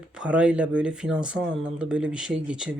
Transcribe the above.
Parayla böyle finansal anlamda böyle bir şey geçebilir.